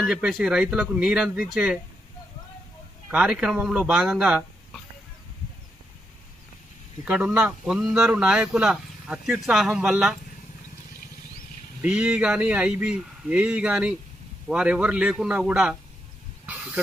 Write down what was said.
అని చెప్పేసి రైతులకు నీరందించే కార్యక్రమంలో భాగంగా ఇక్కడున్న కొందరు నాయకుల అత్యుత్సాహం వల్ల డిఈ కానీ ఐబీ ఏఈ కానీ వారెవరు లేకున్నా కూడా. ఇక్కడ.